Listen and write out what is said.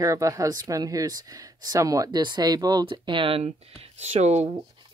Care of a husband who's somewhat disabled, and so